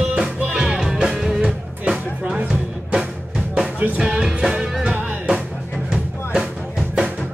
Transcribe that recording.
It's surprising just how much I cry.